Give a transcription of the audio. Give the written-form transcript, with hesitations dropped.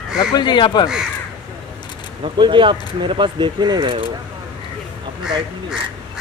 रकुल जी यहाँ पर। रकुल जी आप मेरे पास देख ही नहीं रहे हो। आपने राइट नहीं।